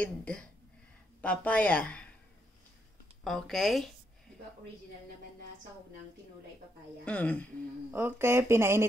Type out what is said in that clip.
Papaya. Okay? Di ba original naman na sahog ng tinulay papaya? Okay, pinainit.